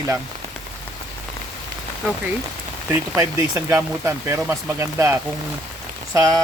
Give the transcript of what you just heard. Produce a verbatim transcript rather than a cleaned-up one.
Lang. Okay. three to five days ang gamutan, pero mas maganda kung sa